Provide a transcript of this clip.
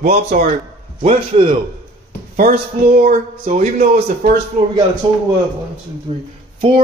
Well, I'm sorry, Winfield. First floor. So even though it's the first floor, we got a total of 1, 2, 3, 4.